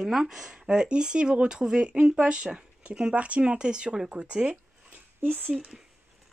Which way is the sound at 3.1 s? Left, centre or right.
Right.